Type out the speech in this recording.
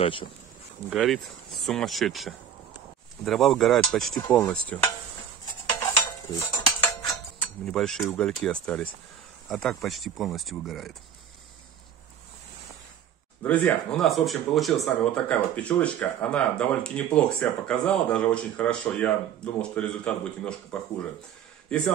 Дачу. Горит сумасшедше. Дрова выгорают почти полностью. То есть небольшие угольки остались. А так почти полностью выгорает. Друзья, у нас, в общем, получилась с вами вот такая вот печурочка. Она довольно-таки неплохо себя показала, даже очень хорошо. Я думал, что результат будет немножко похуже. Если вам